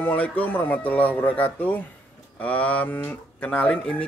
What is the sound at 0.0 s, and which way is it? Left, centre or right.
Speech, left.